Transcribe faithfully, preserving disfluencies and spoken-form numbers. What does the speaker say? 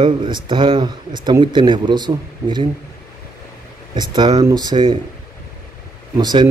Está, está muy tenebroso, miren. Está, no sé, no sé.